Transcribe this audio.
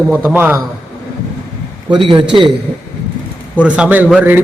மொத்தமாக கொதிக்க வச்சு ஒரு சமையல் மாதிரி ரெடி.